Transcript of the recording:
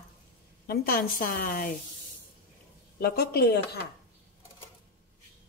น้ำตาลทราย แล้วก็เกลือค่ะ